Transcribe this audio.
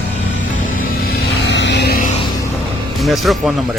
ನಿಮ್ಮ ಹೆಸರು, phone number.